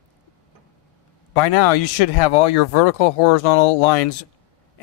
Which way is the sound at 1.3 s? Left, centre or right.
Left.